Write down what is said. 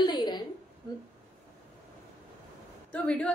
नहीं रहे हैं। तो वीडियो।